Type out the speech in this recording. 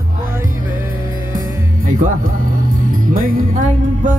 Hay quá. Mình anh vẫn.